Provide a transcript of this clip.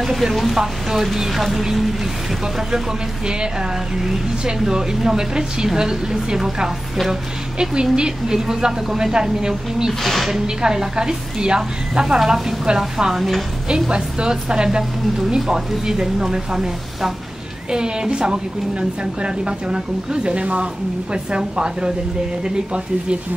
Anche per un fatto di tabù linguistico, proprio come se dicendo il nome preciso le si evocassero, e quindi veniva usato come termine eufemistico per indicare la carestia la parola piccola fame, e in questo sarebbe appunto un'ipotesi del nome Fametta. E diciamo che quindi non si è ancora arrivati a una conclusione, ma questo è un quadro delle ipotesi etimologiche.